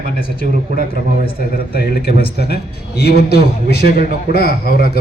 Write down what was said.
ಮಾನ್ಯ ಸಚಿವರು ಕೂಡ ಕ್ರಮ ವಹಿಸ್ತಾ ಇದ್ದಾರೆ ಅಂತ ಹೇಳಲಿಕ್ಕೆ ಬಯಸ್ತೇನೆ. ಈ ಒಂದು ವಿಷಯಗಳನ್ನ ಕೂಡ ಅವರ.